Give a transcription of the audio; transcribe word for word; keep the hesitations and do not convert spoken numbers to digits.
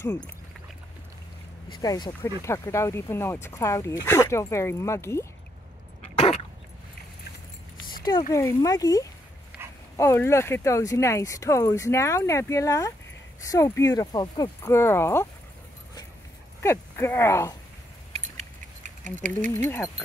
Two. These guys are pretty tuckered out, even though it's cloudy. It's still very muggy. Still very muggy. Oh, look at those nice toes now, Nebula. So beautiful. Good girl. Good girl. And Blue, you have